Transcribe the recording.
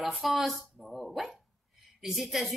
La France, bah ouais. Les États-Unis.